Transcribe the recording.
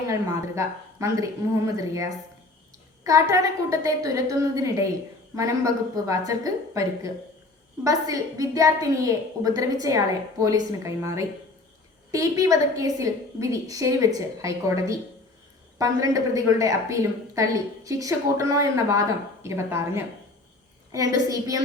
മാതൃക, മന്ത്രി മുഹമ്മദ് റിയാസ്. കാട്ടാനക്കൂട്ടത്തെ തുരത്തുന്നതിനിടയിൽ വനം വകുപ്പ് വാച്ചർക്ക് പരുക്ക്. ബസ്സിൽ വിദ്യാർത്ഥിനിയെ ഉപദ്രവിച്ചയാളെ പോലീസിന് കൈമാറി. TP വധക്കേസിൽ വിധി ശരിവെച്ച് ഹൈക്കോടതി. 12 പ്രതികളുടെ അപ്പീലും തള്ളി. ശിക്ഷ കൂട്ടണോ എന്ന വാദം 26-ന്. രണ്ട് CPM.